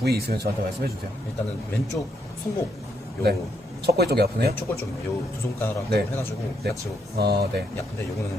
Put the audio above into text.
부위 있으면 저한테 말씀해 주세요. 일단은 왼쪽 손목 요 네. 척골 쪽이 아프네요? 척골 쪽이네요. 요 두 손가락 해가지고 같이 네. 약한데 요거는.